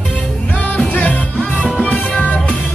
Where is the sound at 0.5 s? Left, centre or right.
Left.